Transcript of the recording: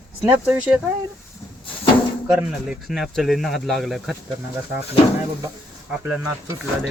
स्नॅपचा विषय काय करणार, एक स्नॅपचा लय नाद लागलाय खतरनाक असा. आपल्याला नाही बाबा, आपला नाद सुटला लय.